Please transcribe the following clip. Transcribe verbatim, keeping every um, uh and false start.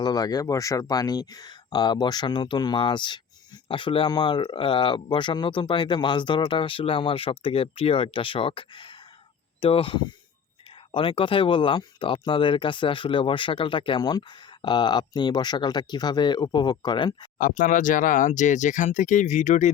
ভালো লাগে বর্ষার পানি, বর্ষার নতুন মাছ। আসলে আমার বর্ষার নতুন পানিতে মাছ ধরাটা আসলে আমার সবথেকে প্রিয় একটা শখ। তো অনেক কথাই বললাম, তো আপনাদের কাছে আসলে বর্ষাকালটা কেমন, আপনি বর্ষাকালটা কিভাবে উপভোগ করেন? আপনারা যারা যে যেখান থেকেই ভিডিওটি।